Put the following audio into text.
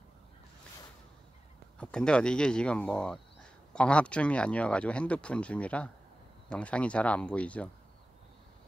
근데 어디 이게 지금 뭐 광학 줌이 아니어 가지고 핸드폰 줌이라 영상이 잘 안 보이죠.